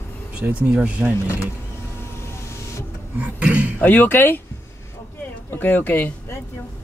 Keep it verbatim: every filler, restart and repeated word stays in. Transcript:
Ze weten niet waar ze zijn, denk ik. Are you okay? Oké, oké. Oké, oké. Thank you.